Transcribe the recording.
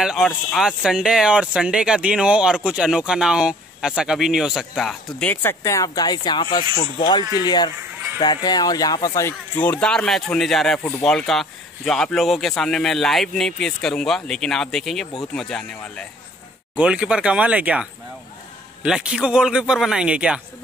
और आज संडे है और संडे का दिन हो और कुछ अनोखा ना हो, ऐसा कभी नहीं हो सकता। तो देख सकते हैं आप गाइस, यहाँ पर फुटबॉल प्लेयर बैठे हैं और यहाँ पर एक जोरदार मैच होने जा रहा है फुटबॉल का, जो आप लोगों के सामने मैं लाइव नहीं पेश करूँगा, लेकिन आप देखेंगे बहुत मज़ा आने वाला है। गोलकीपर कमल है क्या? लक्की को गोलकीपर बनाएंगे क्या?